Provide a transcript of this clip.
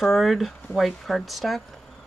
Preferred white cardstock.